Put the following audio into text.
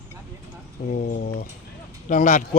โอ้ ลังลาดก